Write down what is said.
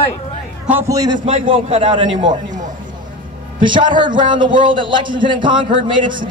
Right. Hopefully this mic won't cut out anymore. The shot heard round the world at Lexington and Concord made its